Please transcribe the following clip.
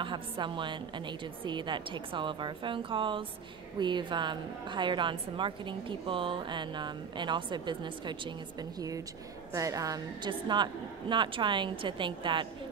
Have someone, an agency that takes all of our phone calls. We've hired on some marketing people, and also business coaching has been huge. But just not trying to think that.